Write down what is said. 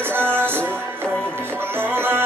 I'm on my